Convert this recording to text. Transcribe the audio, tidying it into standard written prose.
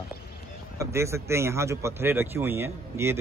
आप देख सकते हैं यहाँ जो पत्थरें रखी हुई हैं, ये।